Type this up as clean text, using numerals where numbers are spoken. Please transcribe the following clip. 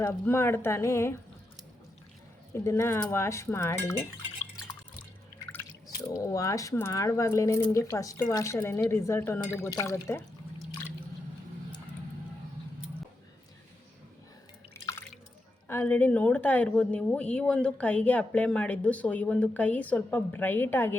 Rub ಮಾಡ್ತಾನೆ ಇದನ್ನು wash ಮಾಡಿ. ಸೊ ವಾಶ್ ಮಾಡುವಾಗಲೇ ನಿಮಗೆ ಫಸ್ಟ್ ವಾಶಲ್ಲೇ ರಿಸಲ್ಟ್ ಅನ್ನೋದು ಗೊತ್ತಾಗುತ್ತೆ. ಆಲ್ರೆಡಿ ನೋಡ್ತಾ ಇರ್ಬೋದು ನೀವು, ಈ ಒಂದು ಕೈಗೆ ಅಪ್ಲೈ ಮಾಡಿದ್ದು. ಸೊ ಈ ಒಂದು ಕೈ ಸ್ವಲ್ಪ ಬ್ರೈಟ್ ಆಗಿದೆ.